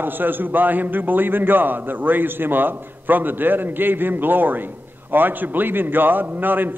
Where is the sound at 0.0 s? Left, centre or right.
Right.